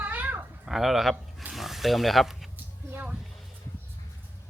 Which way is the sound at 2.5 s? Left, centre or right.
Right.